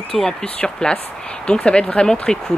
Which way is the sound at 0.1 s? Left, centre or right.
Centre.